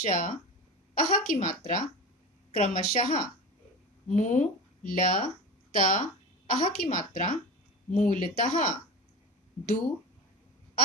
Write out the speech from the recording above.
श अह की मात्रा क्रमशः। मू ल त अह की मात्रा मूलतः। दु।